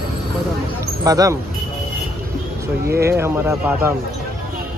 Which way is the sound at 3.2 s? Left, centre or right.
Centre.